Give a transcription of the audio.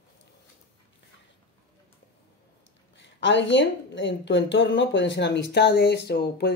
Alguien en tu entorno, pueden ser amistades o puede